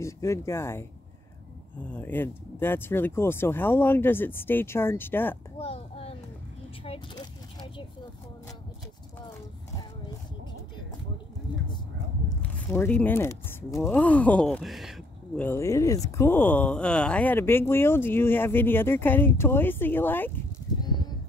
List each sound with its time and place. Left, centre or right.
0.0 s speech: centre
1.9 s speech: centre
5.6 s a sound: left
6.8 s speech: left
12.4 s speech: centre